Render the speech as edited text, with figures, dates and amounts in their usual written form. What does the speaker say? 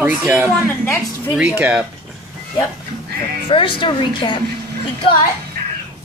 Recap. See you on the next video. Recap. Yep. First, a recap. We got.